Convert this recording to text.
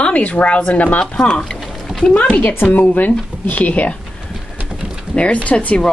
Mommy's rousing them up, huh? Hey, Mommy gets them moving. Yeah. There's Tootsie Roll.